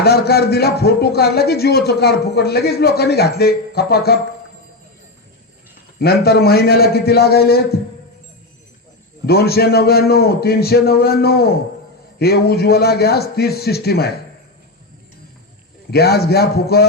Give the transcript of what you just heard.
आधार card दिला, photo काढला की जिओचं कार्ड फुकट. लगेच लोकांनी घातले खपाखप. नंतर महिन्याला किती लागायलेत? 299, 399. हे उज्ज्वला गॅस तीच सिस्टीम आहे. गॅस घ्या फुकट.